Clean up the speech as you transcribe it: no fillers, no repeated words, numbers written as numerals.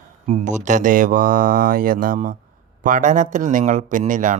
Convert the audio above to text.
ബുധദേവായ നമ. പഠനത്തിൽ നിങ്ങൾ പിന്നിലാണ്.